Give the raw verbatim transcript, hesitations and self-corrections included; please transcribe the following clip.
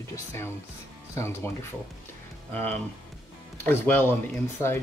It just sounds, sounds wonderful. Um, as well on the inside,